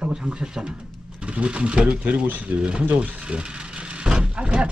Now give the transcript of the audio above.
하고 잠그셨잖아. 누구 좀 데리고 오시지. 왜 혼자 오셨어요? 아, 그냥.